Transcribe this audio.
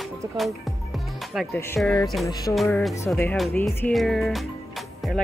What's it called? Like the shirts and the shorts. So they have these here. They're like